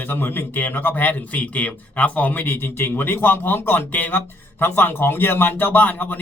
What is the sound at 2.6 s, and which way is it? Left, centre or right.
A man's voice, left.